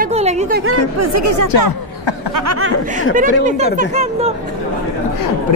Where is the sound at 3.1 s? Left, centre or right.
Centre.